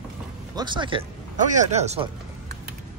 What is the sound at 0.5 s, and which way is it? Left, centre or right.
Speech, centre.